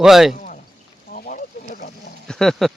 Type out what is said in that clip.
Why?